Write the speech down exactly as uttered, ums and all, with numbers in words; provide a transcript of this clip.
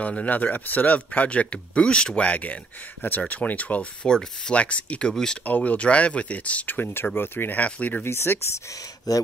On another episode of Project Boostwagon. That's our twenty twelve Ford Flex EcoBoost all-wheel drive with its twin turbo three and a half liter V six that